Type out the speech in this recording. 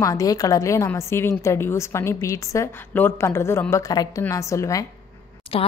அதே கலர்லேயே நம்ம சீவிங் த்ரெட் யூஸ் பண்ணி பீட்ஸை லோட் பண்ணுறது ரொம்ப கரெக்டுன்னு நான் சொல்லுவேன்.